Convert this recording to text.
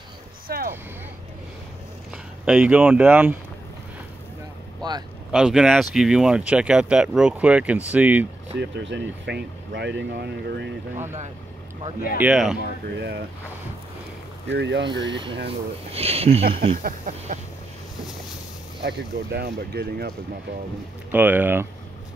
So. Are you going down? No. Why? I was going to ask you if you want to check out that real quick and see. See if there's any faint writing on it or anything. On that marker. Yeah. Marker, yeah. You're younger, you can handle it. I could go down, but getting up is my problem. Oh, yeah.